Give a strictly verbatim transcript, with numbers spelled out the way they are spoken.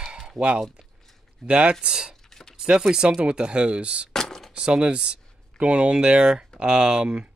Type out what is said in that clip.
Wow, that's it's definitely something with the hose. Something's going on there. Um,